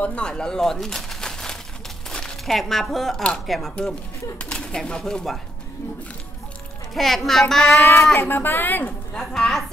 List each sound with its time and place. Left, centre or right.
0.0 s a child's voice: centre
4.5 s speech: centre
6.9 s a child's voice: centre
7.7 s a woman's voice: left
9.1 s speech: centre